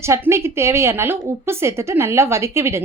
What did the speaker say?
சட்னிக்கு தேவையான அளவு உப்பு சேர்த்துட்டு நல்லா வதக்கி விடுங்க.